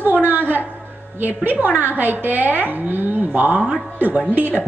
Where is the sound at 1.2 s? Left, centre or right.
Right.